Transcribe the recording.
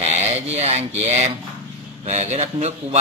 Sẻ với anh chị em về cái đất nước Cuba.